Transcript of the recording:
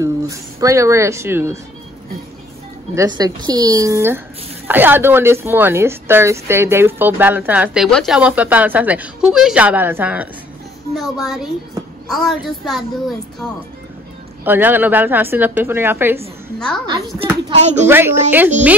Bring your red shoes. That's a king. How y'all doing this morning? It's Thursday, day before Valentine's Day. What y'all want for Valentine's Day? Who is y'all Valentine's? Nobody. All I'm just about to do is talk. Oh, y'all got no Valentine's sitting up in front of y'all face? No. I'm just gonna be talking. Right, it's me.